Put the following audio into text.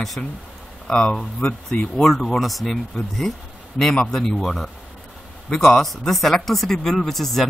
With the old owner's name with the name of the new owner, because this electricity bill which is